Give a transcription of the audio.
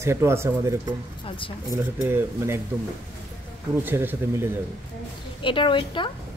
সেটও আছে আমাদের এরকম। আচ্ছা, ওগুলোর সাথে মানে একদম পুরো সেটের সাথে মিলে যাবে। এটার ওয়েটটা?